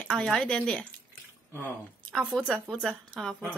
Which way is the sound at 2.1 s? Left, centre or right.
Centre.